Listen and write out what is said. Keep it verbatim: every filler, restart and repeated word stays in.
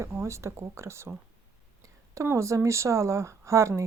Ось таку красу. Тому замішала гарний.